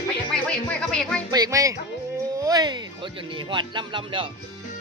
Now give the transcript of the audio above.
พระเอกไหม พระเอกไหมครับ พระเอกไหม พระเอกไหม โอ้ย เขาจนหนีฮอดล่ำๆ แล้ว